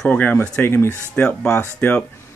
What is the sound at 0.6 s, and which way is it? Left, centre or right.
Speech, left.